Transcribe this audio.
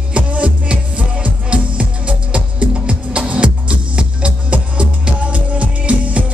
Could be from.